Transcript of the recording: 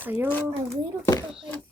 Ayo. 아, 왜 이렇게 가까이?